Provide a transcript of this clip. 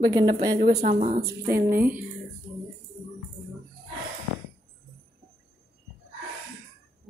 Bagian depannya juga sama seperti ini.